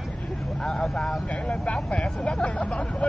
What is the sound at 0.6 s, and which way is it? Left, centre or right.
Speech, centre.